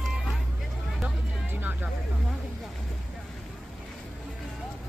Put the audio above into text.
Do not drop your phone.